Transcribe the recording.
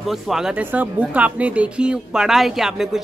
बहुत स्वागत है सर। बुक आपने देखी, पढ़ा है क्या आपने कुछ?